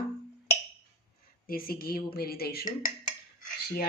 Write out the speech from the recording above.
દેશી ઘી ઉમેરી દઈશું. શિયાળા.